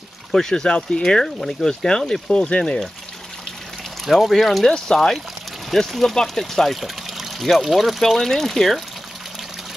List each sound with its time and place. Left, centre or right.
0.3 s speech: centre
4.0 s speech: centre
4.6 s speech: centre
5.7 s speech: centre
6.8 s trickle: centre
7.4 s speech: centre